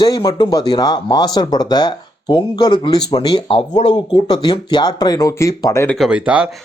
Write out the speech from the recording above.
விஜய் மட்டும் பார்த்தீங்கன்னா மாஸ்டர் படத்தை பொங்கலுக்கு ரிலீஸ் பண்ணி அவ்வளவு கூட்டத்தையும் தியேட்டரை நோக்கி படையெடுக்க வைத்தார்.